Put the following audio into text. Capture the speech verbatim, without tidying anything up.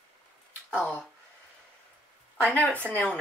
Oh, I know it's an illness.